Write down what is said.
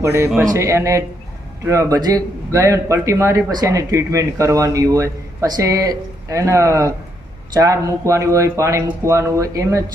પડે. પછી એને બધી ગાયોને પલટી મારી, પછી એને ટ્રીટમેન્ટ કરવાની હોય, પછી એના ચાર મૂકવાની હોય, પાણી મૂકવાનું હોય, એમ જ.